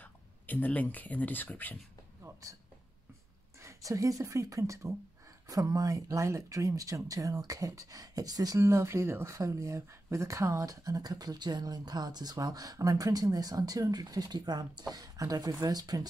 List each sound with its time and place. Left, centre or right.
0.0 s speech: left
3.6 s speech: right
5.5 s speech: right
8.5 s speech: right
9.3 s speech: right